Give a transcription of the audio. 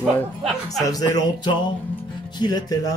Ouais. Ça faisait longtemps qu'il était là.